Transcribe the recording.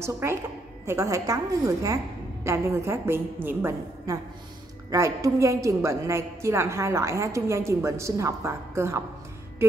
Sốt rét thì có thể cắn cái người khác, làm cho người khác bị nhiễm bệnh nè. Rồi trung gian truyền bệnh này chia làm hai loại ha, trung gian truyền bệnh sinh học và cơ học.